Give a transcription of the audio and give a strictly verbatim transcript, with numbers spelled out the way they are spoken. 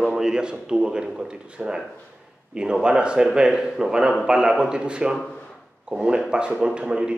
Nueva Mayoría sostuvo que era inconstitucional. Y nos van a hacer ver, nos van a ocupar la Constitución como un espacio contramayoritario.